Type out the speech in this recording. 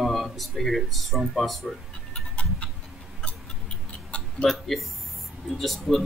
display here strong password. But if you just put